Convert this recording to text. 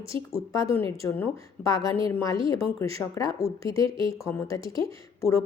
বাণিজ্যিক উৎপাদনের জন্য বাগানের মালি এবং কৃষকরা উদ্ভিদের এই ক্ষমতাটিকে পুরো।